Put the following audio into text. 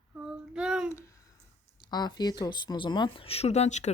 Oldum. Afiyet olsun o zaman. Şuradan çıkar.